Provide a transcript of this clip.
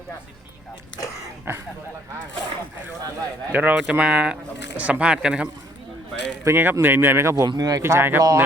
เดี๋ยวเราจะมาสัมภาษณ์กันนะครับ เป็นไงครับเหนื่อยเหนื่อยไหมครับผม เหนื่อยครับ พี่ชายครับ รอ